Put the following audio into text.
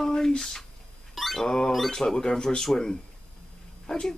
Nice. Oh, looks like we're going for a swim. How do you...